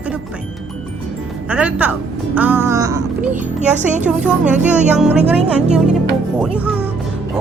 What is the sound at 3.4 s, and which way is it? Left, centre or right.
Speech, right.